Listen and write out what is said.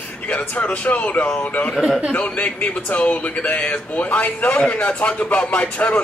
You got a turtle shoulder on, don't it? No neck nematode looking ass, boy. I know you're not talking about my turtle.